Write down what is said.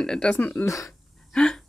It doesn't look...